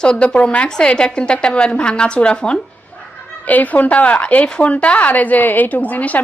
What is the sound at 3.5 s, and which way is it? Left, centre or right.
Speech, left.